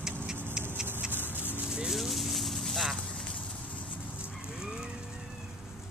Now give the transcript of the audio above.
Move back. Move.